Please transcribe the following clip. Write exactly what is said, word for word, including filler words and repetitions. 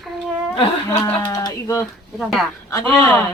아, 이거. 아니.